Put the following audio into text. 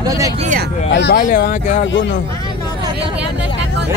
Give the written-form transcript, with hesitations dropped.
Al baile van a quedar algunos.